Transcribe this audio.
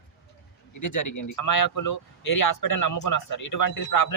ఇది జరిగింది. అమాయకులు ఏరియా హాస్పిటల్ నమ్ముకుని వస్తారు. ఇటువంటి ప్రాబ్లం.